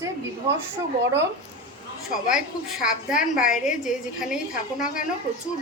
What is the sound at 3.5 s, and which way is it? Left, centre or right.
Speech, centre.